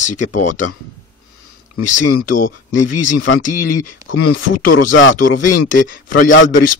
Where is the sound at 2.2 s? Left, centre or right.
Left.